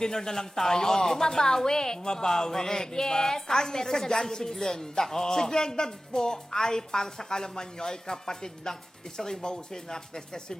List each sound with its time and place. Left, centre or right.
0.0 s a woman's voice: centre